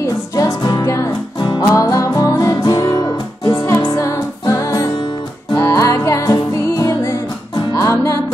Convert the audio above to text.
It's just begun. All I wanna do is have some fun. I got a feeling I'm not.